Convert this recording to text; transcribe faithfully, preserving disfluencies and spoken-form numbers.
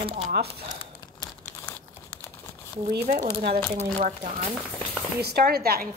Off. Leave It was another thing we worked on. You started that in